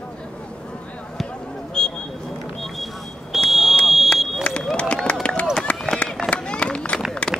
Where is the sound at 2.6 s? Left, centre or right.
Centre.